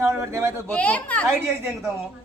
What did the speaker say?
పెడితే ఏమవుతుంది? బొచ్చు. ఏం కాదు. హైట్ చేసి దెంగుతాము.